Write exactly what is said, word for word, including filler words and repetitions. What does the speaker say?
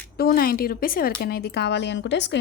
Two ninety rupees. ఎవరికైనా ఇది కావాలి అనుకుంటే స్క్రీన్.